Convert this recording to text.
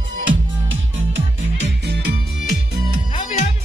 Happy, happy.